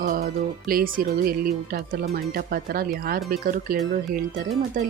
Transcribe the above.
ಅದು ಪ್ಲೇಸ್ ಇರೋದು, ಎಲ್ಲಿ ಊಟ ಹಾಕ್ತಾರಲ್ಲ ಮಂಟಪ ಥರ, ಅಲ್ಲಿ ಯಾರು ಬೇಕಾದ್ರೂ ಕೇಳಿದ್ರು ಹೇಳ್ತಾರೆ. ಮತ್ತು.